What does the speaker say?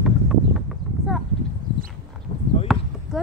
So. How are you? Good.